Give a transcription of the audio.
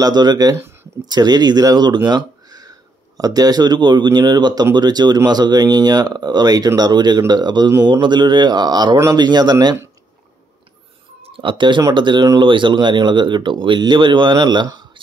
അല്ലാത്തവരൊക്കെ ചെറിയ രീതിയിലങ്ങ് തുടങ്ങുക. അത്യാവശ്യം ഒരു കോഴിക്കുഞ്ഞിന് ഒരു 19 രൂപ വെച്ച് ഒരു മാസമൊക്കെ കഴിഞ്ഞ് കഴിഞ്ഞാൽ റേറ്റ് ഉണ്ട്, 60 രൂപയൊക്കെ ഉണ്ട്. അപ്പോൾ ഇത് 100 എണ്ണത്തിലൊരു 60 എണ്ണം വിരിഞ്ഞാൽ തന്നെ അത്യാവശ്യം മട്ടത്തിലുള്ള പൈസകളും കാര്യങ്ങളൊക്കെ കിട്ടും. വലിയ വരുമാനമല്ല.